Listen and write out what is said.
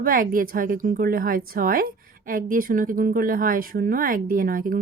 1 দিয়ে 6কে গুণ করলে হয় 6, 1 দিয়ে 0কে গুণ করলে হয় 0, 1 দিয়ে 9কে গুণ।